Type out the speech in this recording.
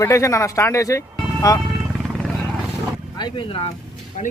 పెట్టేసి నాన్న స్టాండ్ వేసి. అయిపోయింది నా.